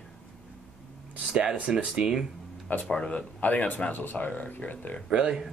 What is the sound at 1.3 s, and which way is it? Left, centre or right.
Speech, centre.